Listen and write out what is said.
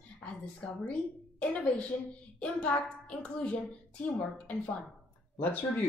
as discovery, innovation, impact, inclusion, teamwork, and fun. Let's review.